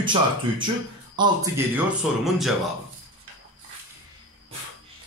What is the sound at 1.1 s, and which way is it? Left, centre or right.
Speech, centre.